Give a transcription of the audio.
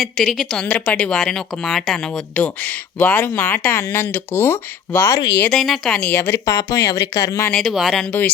తిరిగి తొందరపడి వారిని ఒక మాట అనవద్దు. వారు మాట అన్నందుకు వారు ఏదైనా కానీ ఎవరి పాపం ఎవరి కర్మ అనేది వారు అనుభవిస్తారు.